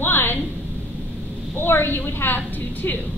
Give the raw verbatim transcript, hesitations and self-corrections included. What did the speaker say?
One, or you would have two, two.